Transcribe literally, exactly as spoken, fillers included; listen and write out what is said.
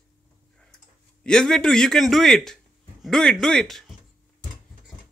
Yes, Betu, you can do it. Do it, do it.